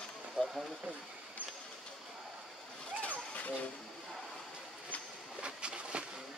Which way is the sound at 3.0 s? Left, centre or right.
Left.